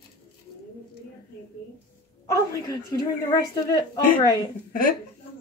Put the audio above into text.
Oh my god, you're doing the rest of it? Alright.